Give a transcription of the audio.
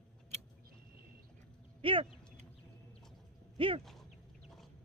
Here. Here.